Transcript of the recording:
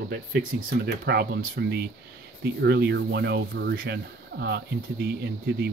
Bit, fixing some of their problems from the earlier 1.0 version into the